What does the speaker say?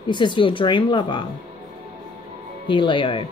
This is your dream lover here, Leo.